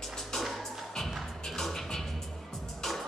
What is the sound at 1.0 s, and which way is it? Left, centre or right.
Music, centre.